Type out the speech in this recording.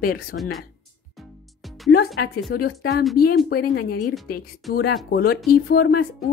personal. Los accesorios también pueden añadir textura, color y formas